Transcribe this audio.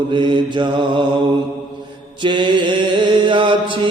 যাও। চেয়ে আছি।